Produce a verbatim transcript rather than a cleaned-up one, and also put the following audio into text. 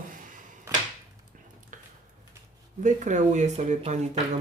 Wykreuje sobie Pani tego.